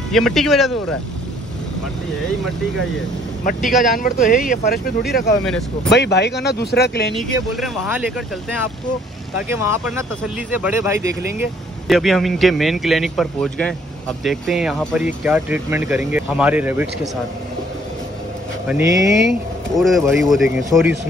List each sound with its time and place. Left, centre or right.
0.1 s speech: centre
3.8 s speech: left
7.6 s speech: centre
9.7 s speech: centre
18.7 s speech: centre
19.8 s speech: centre